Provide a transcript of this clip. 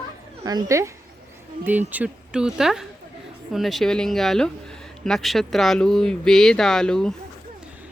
అంటే దీని చుట్టూతా ఉన్న శివలింగాలు, నక్షత్రాలు, వేదాలు.